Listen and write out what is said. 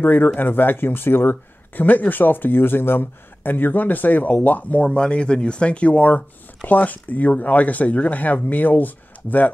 And a vacuum sealer. Commit yourself to using them, and you're going to save a lot more money than you think you are. Plus, like I say, you're going to have meals that